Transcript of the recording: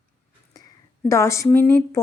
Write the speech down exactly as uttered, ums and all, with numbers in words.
দশ মিনিট।